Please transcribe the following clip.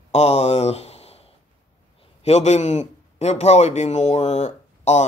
He'll probably be more.